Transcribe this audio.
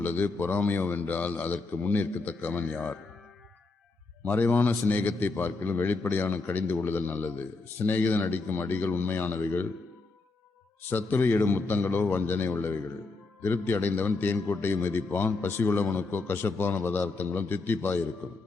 உள்ளது, பொறாமையோ வென்றால் அதற்கு முன்னிற்கத்தக்கவன் யார்? மறைவான சிநேகத்தை பார்க்கிலும் வெளிப்படையான கடிந்து கொள்ளுதல் நல்லது. சிநேகிதன் அடிக்கும் அடிகள் உண்மையானவைகள், சத்துரு இடும் முத்தங்களோ வஞ்சனை உள்ளவைகள். திருப்தி அடைந்தவன் தேன்கூட்டையும் மிதிப்பான், பசியுள்ளவனுக்கோ கசப்பான பதார்த்தங்களும் தித்திப்பாயிருக்கும்.